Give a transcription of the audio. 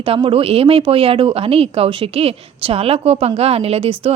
తమ్ముడు ఏమైపోయాడు అని కౌశికి చాలా కోపంగా నిలదీస్తూ.